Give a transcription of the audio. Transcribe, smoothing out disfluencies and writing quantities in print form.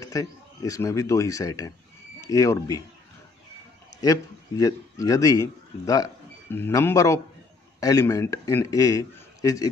थे, इसमें भी दो ही सेट हैं, ए और बी। If यदि the number of element in A is।